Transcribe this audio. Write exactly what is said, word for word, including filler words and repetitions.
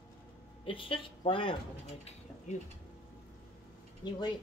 It's just brown. Like, you, you wait.